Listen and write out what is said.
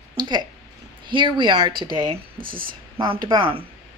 Okay, here we are today. This is Mom to Bomb.